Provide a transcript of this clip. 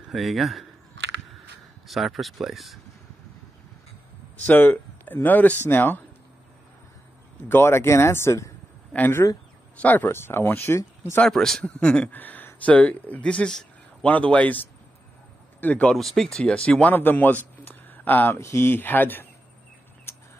There you go. Cypress Place. So notice now, God again answered, Andrew, Cyprus. I want you in Cyprus. So this is one of the ways that God will speak to you. See, one of them was he had